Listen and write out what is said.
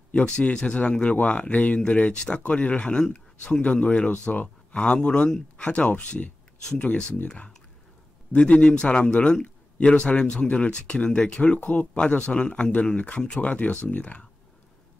역시 제사장들과 레위인들의 치닥거리를 하는 성전 노예로서 아무런 하자 없이 순종했습니다. 느디님 사람들은 예루살렘 성전을 지키는데 결코 빠져서는 안 되는 감초가 되었습니다.